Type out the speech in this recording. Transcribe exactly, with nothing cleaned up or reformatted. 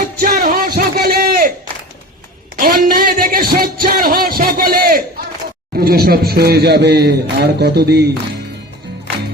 সোচ্চার হও সকলে, অন্যায় দেখে সোচ্চার হও সকলে। পুজো সব সয়ে যাবে, আর কতদিন?